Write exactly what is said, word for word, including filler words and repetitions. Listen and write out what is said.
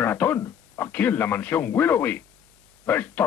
Ratón, aquí en la mansión Willoughby. Esto